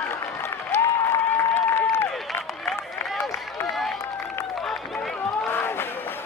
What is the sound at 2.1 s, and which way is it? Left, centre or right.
Run, centre.